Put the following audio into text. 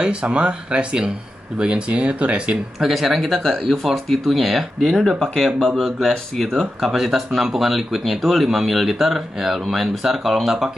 Sama resin. Di bagian sini itu resin. Oke, sekarang kita ke U42-nya ya. Dia ini udah pakai bubble glass gitu. Kapasitas penampungan liquidnya itu 5 ml, ya lumayan besar. Kalau nggak pakai